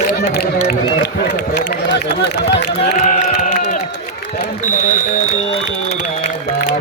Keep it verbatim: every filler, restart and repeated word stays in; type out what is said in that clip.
प्रयत्न करत आहे, भरपूर असा प्रयत्न करत आहे. बघूया त्याला परंतु परंतु मला वाटतं तो तो.